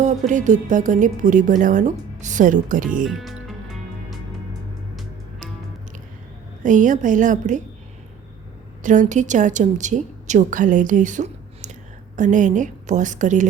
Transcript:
આપણે દૂધપાકની પૂરી બનાવવાનું શરૂ કરીએ. અહીંયા પહેલાં આપણે 3થી 4 ચમચી ચોખા લઈ દઈશું અને એને વોશ કરી.